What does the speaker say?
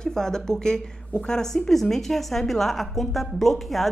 Desativada, porque o cara simplesmente recebe lá a conta bloqueada.